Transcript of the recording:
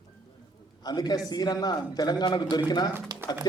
అందుకే సీనన్న తెలంగాణకు దొరికిన అత్య.